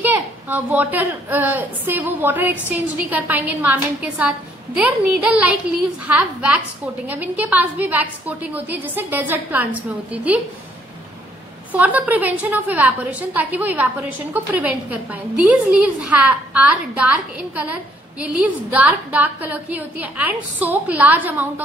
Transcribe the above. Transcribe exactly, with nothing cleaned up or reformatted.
है, water uh, से वो वाटर एक्सचेंज नहीं कर पाएंगे एनवायरमेंट के साथ। Their needle like leaves have wax coating. अब इनके पास भी वैक्स कोटिंग होती है जैसे डेजर्ट प्लांट्स में होती थी। For the prevention of evaporation, ताकि वो इवेपोरेशन को प्रिवेंट कर पाए। These leaves are dark in colour, ये leaves dark dark colour की होती है and soak large amount.